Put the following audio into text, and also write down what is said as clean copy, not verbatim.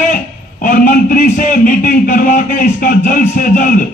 और मंत्री से मीटिंग करवा के इसका जल्द से जल्द।